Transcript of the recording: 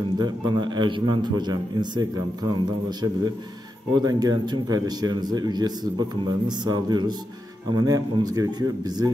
De bana Ercüment Hocam Instagram kanalından ulaşabilir. Oradan gelen tüm kardeşlerimize ücretsiz bakımlarını sağlıyoruz. Ama ne yapmamız gerekiyor? Bizi